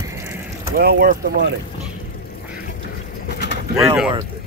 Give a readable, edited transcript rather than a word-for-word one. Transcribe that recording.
Well worth the money. Well worth it.